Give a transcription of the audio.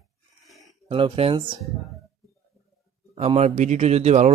hello friends, আমার ভিডিওটি যদি ভালো